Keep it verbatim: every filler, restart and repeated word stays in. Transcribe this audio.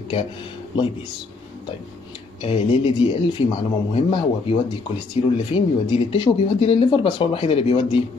ك lipase. طيب، ال LDL في معلومة مهمة، هو بيودي الكوليسترول لفين؟ بيوديه لل tissue، بيوديه للل liver، بس هو الوحيد اللي بيودي.